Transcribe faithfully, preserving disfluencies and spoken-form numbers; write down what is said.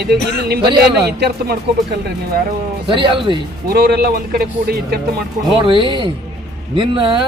ಇದು ಇಲ್ಲಿ ನಿಮ್ಮಲ್ಲಿ ಏನು ಇತ್ಯರ್ಥ ಮಾಡ್ಕೋಬೇಕಲ್ರಿ ನೀವು ಯಾರೋ. ಸರಿ ಅಲ್ರಿ. ಊರವರೆಲ್ಲ ಒಂದ್ ಕಡೆ ಕೂಡಿ ಇತ್ಯರ್ಥ ಮಾಡ್ಕೊಂಡು. ನೋಡ್ರಿ, ನಿನ್ನ.